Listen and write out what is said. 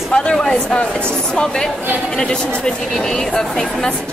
Otherwise, it's just a small bit in addition to a DVD of thank you messages.